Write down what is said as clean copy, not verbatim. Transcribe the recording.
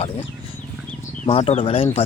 மாடுங்க. மாட்டோட விலைன்னு.